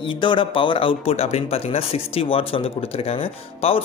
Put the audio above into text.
இதோட power output அப்படின்னு பார்த்தீங்கன்னா 60 வாட்ஸ் வந்து கொடுத்துருக்காங்க. பவர்.